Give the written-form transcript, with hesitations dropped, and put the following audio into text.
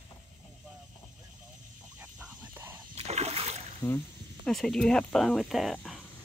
Have fun with that. Hmm? I said, you have fun with that.